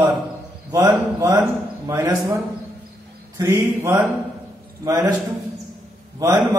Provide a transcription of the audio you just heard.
1 1 -1 3 1 -2 1।